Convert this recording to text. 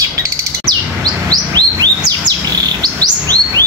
(no speech)